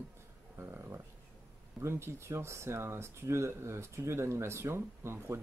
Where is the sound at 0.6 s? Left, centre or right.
Right.